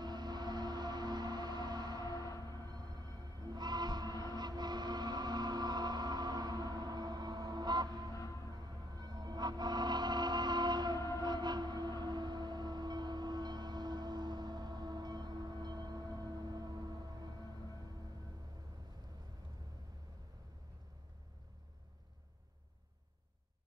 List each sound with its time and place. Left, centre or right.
0.0 s a sound: right
2.1 s a sound: left
3.5 s music: right
8.1 s music: left
8.5 s music: right
11.1 s train: right